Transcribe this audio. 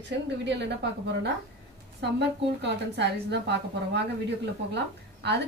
இந்த வீடியோவில் என்ன பார்க்க போறோம்னா summer cool cotton sarees தான் பார்க்க போறோம். வாங்க வீடியோக்குள்ள போகலாம். அதுக்கு